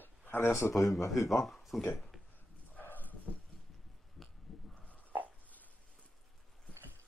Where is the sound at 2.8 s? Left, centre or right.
Left.